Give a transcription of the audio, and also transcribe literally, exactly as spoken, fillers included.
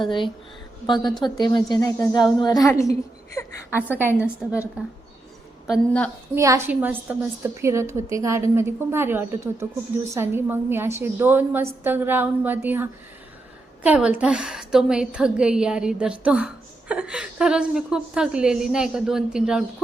सगळे बघत होते, म्हणजे नाही का गाऊनवर आली असं काही नसतं बरं का. पण मी अशी मस्त मस्त फिरत होते गार्डनमध्ये, खूप भारी वाटत होतं खूप दिवसांनी. मग मी असे दोन मस्त राऊंडमध्ये हा काय बोलतात तो, मैं थक गई यार इधर तो. खरंच मी खूप थकलेली नाही का, दोन तीन राऊंड.